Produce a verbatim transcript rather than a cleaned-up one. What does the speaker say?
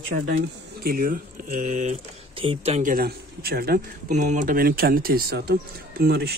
İçeriden geliyor. E, teyipten gelen içeriden. Bu normalde benim kendi tesisatım. Bunları işte.